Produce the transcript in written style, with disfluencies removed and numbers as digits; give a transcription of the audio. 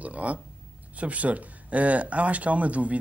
Não é? Sr. Professor, eu acho que há uma dúvida.